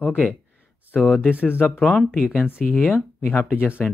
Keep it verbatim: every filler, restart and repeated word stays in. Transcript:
Okay, so this is the prompt you can see here. We have to just enter.